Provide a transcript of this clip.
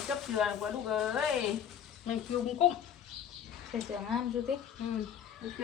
จบเจือนกว่าลูกเอ้ย มันคิวกุ้ง ใส่เสื้องามสุดติ อืม.